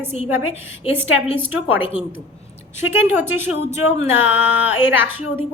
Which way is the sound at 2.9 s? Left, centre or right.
Centre.